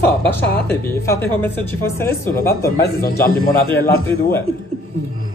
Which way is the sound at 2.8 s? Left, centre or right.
Left.